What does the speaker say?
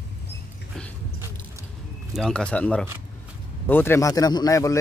Jang kasa maro. Bo tre ma tena nai bo le.